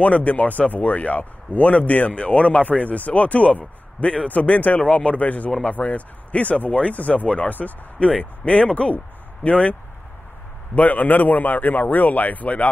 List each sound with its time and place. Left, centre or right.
0.0 s speech: left
4.3 s a man's voice: left